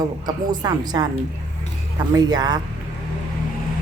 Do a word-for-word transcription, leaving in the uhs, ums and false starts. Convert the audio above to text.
กับหมูสามชั้น ทำไม่ยาก